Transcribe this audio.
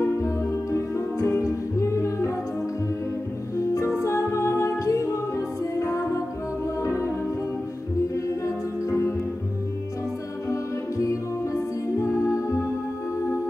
Ne peuvent plus mentir, nul n'a tant cru. Sans savoir à qui rendre ses larmes, à quoi boire le vin, nul n'a tant cru. Sans savoir à qui rendre ses larmes.